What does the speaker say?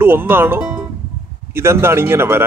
ഒന്നാണോ? ഇതെന്താണ് ഇങ്ങനെ വരാൻ?